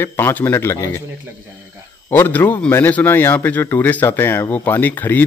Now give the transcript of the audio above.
5 minute लगेंगे। 5 minute लग जाएगा। और ध्रुव, मैंने सुना यहाँ पे जो टूरिस्ट आते हैं वो पानी खरीद